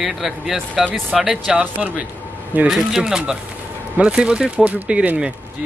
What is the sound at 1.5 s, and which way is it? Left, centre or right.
Speech, centre.